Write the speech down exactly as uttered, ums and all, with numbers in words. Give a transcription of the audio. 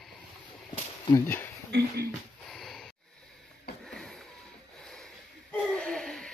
Иди.